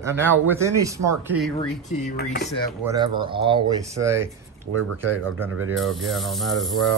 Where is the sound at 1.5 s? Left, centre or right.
Left.